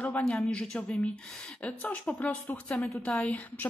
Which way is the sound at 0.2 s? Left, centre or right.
Centre.